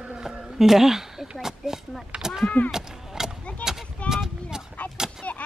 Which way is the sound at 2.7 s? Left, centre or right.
Centre.